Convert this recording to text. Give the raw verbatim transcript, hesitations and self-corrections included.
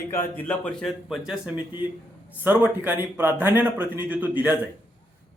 जिल्हा परिषद, पंचायत समिती सर्व ठिकाणी प्राधान्यानं प्रतिनिधित्व दिल्या जाईल.